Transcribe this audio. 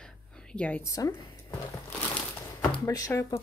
Яйца. Большая.